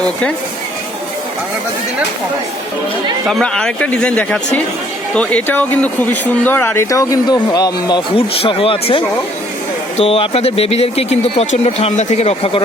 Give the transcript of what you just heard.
ওকে, বাংলাটা যদি নেন কম আছে। তো আমরা আরেকটা ডিজাইন দেখাচ্ছি। তো এটাও কিন্তু খুবই সুন্দর, আর এটাও কিন্তু হুড সহ আছে। তো আপনাদের বেবিদেরকে কিন্তু প্রচন্ড ঠান্ডা থেকে রক্ষা করার।